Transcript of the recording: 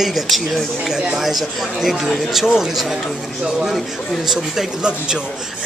You got Cheetah, you got Liza, they're doing it. Joel is not doing it anymore, really. So we thank you, love you, Joel.